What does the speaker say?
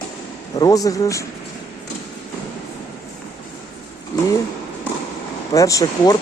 Розіграш. І перший корт.